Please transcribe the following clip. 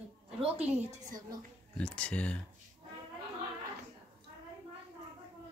रोक लिए थे सब लोग। अच्छा।